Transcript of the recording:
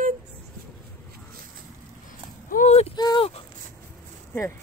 Holy cow. Here.